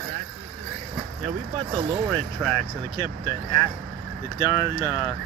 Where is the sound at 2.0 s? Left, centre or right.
Centre.